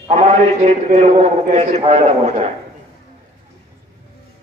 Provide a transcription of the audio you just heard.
हमारे क्षेत्र के लोगों को कैसे फायदा पहुंचाएं।